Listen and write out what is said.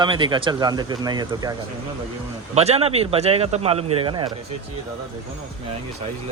मैं देखा, चल जान दे फिर, नहीं है तो क्या करें। ना लगे हुए हैं। बजाना फिर, बजाएगा तब मालूम गिरेगा ना यार। कैसे चाहिए दादा? देखो ना, उसमें आएंगे साइज।